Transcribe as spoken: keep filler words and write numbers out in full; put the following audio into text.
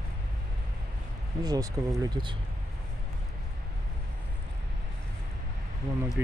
Ну, жестко выглядит. Вон.